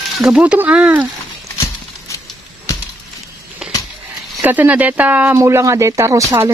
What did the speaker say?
Gabutom ah. Kata na deta mula nga deta Rosales.